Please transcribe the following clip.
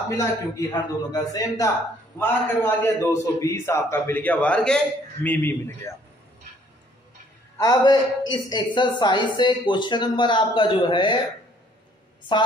मिला, क्योंकि हर दोनों का सेम था, वहां करवा लिया 220 आपका मिल गया, वर्ग मिमी मिल गया। अब इस एक्सरसाइज से क्वेश्चन नंबर आपका जो है।